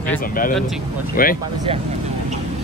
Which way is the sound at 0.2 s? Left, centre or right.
Left.